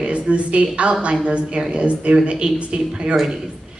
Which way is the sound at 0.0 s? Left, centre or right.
Right.